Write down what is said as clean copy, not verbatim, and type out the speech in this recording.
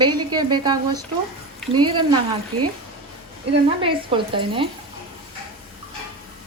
ಬೇಯಲಿಕ್ಕೆ ಬೇಕಾಗುವಷ್ಟು ನೀರನ್ನು ಹಾಕಿ ಇದನ್ನು ಬೇಯಿಸ್ಕೊಳ್ತೇನೆ.